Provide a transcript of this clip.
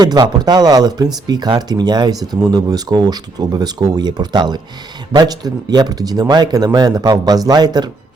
Є два портали, але в принципі карти міняються, тому не обов'язково, що тут обов'язково є портали. Бачите, я проти Дінамайка, на мене напав Базлайтер.